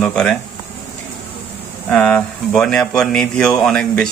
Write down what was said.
করে। বনি আপু আর নিধিও অনেক বেশি।